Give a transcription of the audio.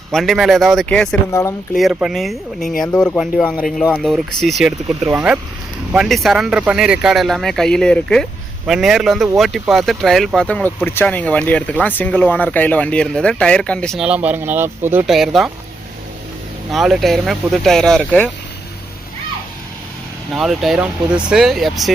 வண்டி மேலே ஏதாவது கேஸ் இருந்தாலும் கிளியர் பண்ணி நீங்கள் எந்த ஊருக்கு வண்டி வாங்குறீங்களோ அந்த ஊருக்கு சிசி எடுத்து கொடுத்துருவாங்க. வண்டி சரண்டர் பண்ணி ரெக்கார்டு எல்லாமே கையிலே இருக்குது. நேரில் வந்து ஓட்டி பார்த்து ட்ரையல் பார்த்து உங்களுக்கு பிடிச்சா நீங்கள் வண்டி எடுத்துக்கலாம். சிங்கிள் ஓனர் கையில் வண்டி இருந்தது. டயர் கண்டிஷனெல்லாம் பாருங்கள், நல்லா புது டயர் தான். நாலு டயருமே புது டயராக இருக்குது. நாலு டயரும் புதுசு. எஃப்சி.